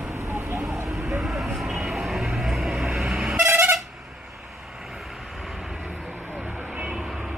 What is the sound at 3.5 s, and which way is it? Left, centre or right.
Vehicle, right.